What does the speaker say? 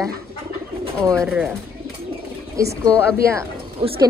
और इसको अभी उसके।